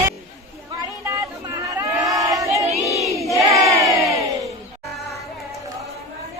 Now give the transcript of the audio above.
વાળીનાથ મહારાજની જય.